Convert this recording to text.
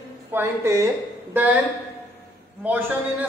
Point A, then motion in a